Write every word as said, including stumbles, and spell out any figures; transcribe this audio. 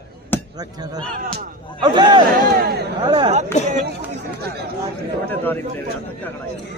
रखा था।